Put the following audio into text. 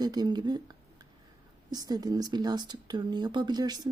Dediğim gibi istediğiniz bir lastik türünü yapabilirsiniz.